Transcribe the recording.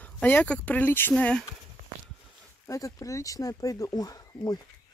А я как приличная пойду. О, мой.